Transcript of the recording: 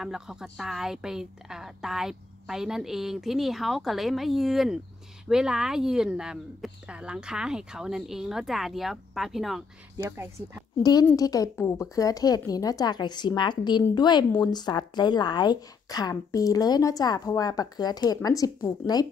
แล้วเขาก็ตายไป ตายไปนั่นเอง ทีนี้เฮาก็เลยมายื่นเวลายื่น หลังคาให้เขานั่นเองเนาะจ้าเดี๋ยวป้าพี่น้องเดี๋ยวไก่สิพา ดินที่ไก่ปลูกมะเขือเทศนี่เนาะจ้าไก่สิหมักดินด้วยมูลสัตว์หลายๆข้ามปีเลยเนาะจ้าเพราะว่ามะเขือเทศมันสิปลูกใน